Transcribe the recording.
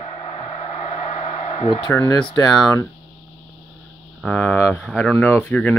We'll turn this down. I don't know if you're going to